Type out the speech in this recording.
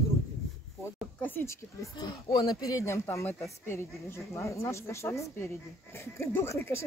Косички плести. О, на переднем там это спереди лежит. Наш кошак спереди. Дохлый кошак.